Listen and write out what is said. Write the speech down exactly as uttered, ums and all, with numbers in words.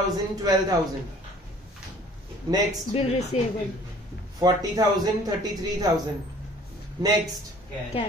Thousand, twelve thousand. Next. Bill receivable. Forty thousand, thirty three thousand. Next. Cash.